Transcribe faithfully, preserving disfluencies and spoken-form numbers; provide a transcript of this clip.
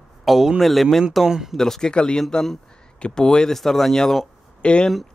o un elemento de los que calientan que puede estar dañado en